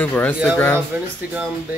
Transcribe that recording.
Or Instagram? Yeah, we have Instagram.